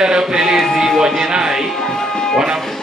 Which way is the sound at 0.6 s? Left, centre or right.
Centre.